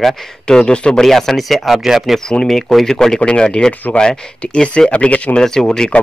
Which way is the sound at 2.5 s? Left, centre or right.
Centre.